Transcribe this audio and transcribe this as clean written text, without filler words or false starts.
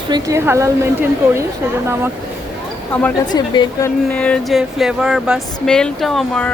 Strictly হালাল maintain করি, সেজন্য আমার কাছে বেকনের যে ফ্লেভার বা স্মেলটাও আমার।